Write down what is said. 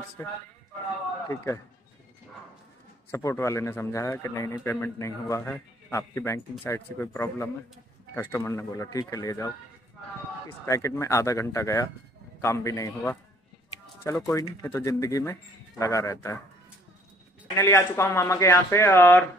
से, ठीक है। सपोर्ट वाले ने समझाया कि नहीं नहीं पेमेंट नहीं हुआ है, आपकी बैंकिंग साइड से कोई प्रॉब्लम है। कस्टमर ने बोला ठीक है ले जाओ। इस पैकेट में आधा घंटा गया, काम भी नहीं हुआ। चलो कोई नहीं, ये तो ज़िंदगी में लगा रहता है। फाइनली आ चुका हूँ मामा के यहाँ पे और।